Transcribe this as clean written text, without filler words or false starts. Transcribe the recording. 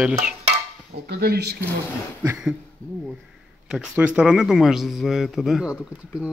Алкоголические мозги. Ну вот. Так, с той стороны думаешь за это, да? Да, только теперь.